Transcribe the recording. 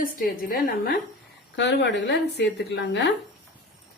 ஸ்டேஜில் நம்ம கருவாடுகளை சேர்த்துக்கலாங்க.